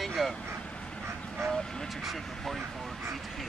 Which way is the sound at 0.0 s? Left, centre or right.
Centre.